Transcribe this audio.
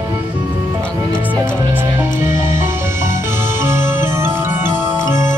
Come on, we need to see a bonus here.